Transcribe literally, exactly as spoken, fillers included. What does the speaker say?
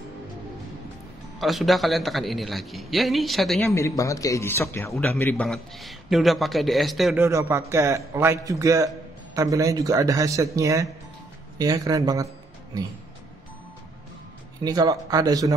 Kalau sudah kalian tekan ini lagi. Ya ini settingnya mirip banget kayak Aegishock ya, udah mirip banget. Ini udah pakai D S T, udah udah pakai light juga, tampilannya juga ada headsetnya. Ya keren banget nih. Ini kalau ada zona